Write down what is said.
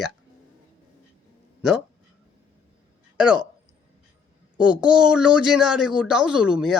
နော်အဲ့တော့ဟိုကိုလိုချင်တာတွေကိုတောင်းဆိုလို့မရ။